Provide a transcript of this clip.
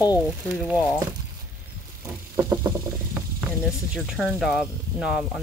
Hole through the wall. And this is your turn knob on